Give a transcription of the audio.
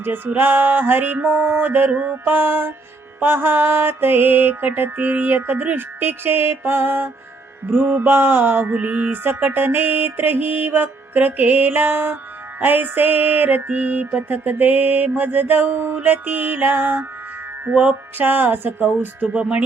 सुरा हरिमोदरूपा, पहात एकट तिर्यक दृष्टिक्षेपा. भ्रूबाहुली सकट नेत्र ही वक्र केला, ऐसे रती पथक दे मज दौलतीला. वक्षास कौस्तुभमणी.